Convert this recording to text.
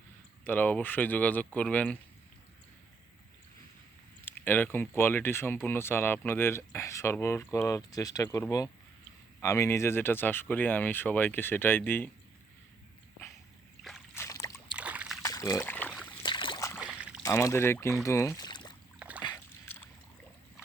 তারা অবশ্যই যোগাযোগ করবেন। এরকম কোয়ালিটি সম্পূর্ণ চারা আপনাদের সরবরাহ করার চেষ্টা করব। আমি নিজে যেটা চাষ করি আমি সবাইকে সেটাই দিই। তো আমাদের কিন্তু।